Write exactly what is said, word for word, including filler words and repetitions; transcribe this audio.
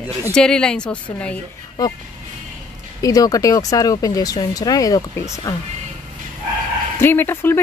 Zari lines వస్తున్నాయి. ఇది ఒకటి ఒకసారి ఓపెన్ చేసి చూపించరా? ఇది ఒక piece three metre full.